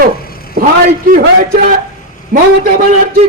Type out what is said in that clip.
ভাই কি হয়েছে? মমতা ব্যানার্জি।